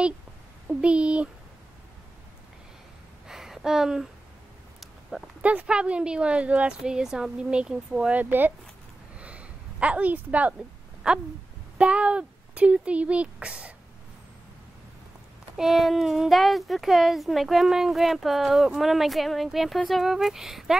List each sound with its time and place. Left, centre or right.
0.7 s speech: centre
3.3 s a sound: centre
5.4 s speech: right
8.2 s speech: right
9.1 s a sound: centre
11.0 s speech: centre
15.5 s a child's voice: centre